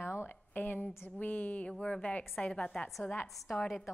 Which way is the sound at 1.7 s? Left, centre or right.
Centre.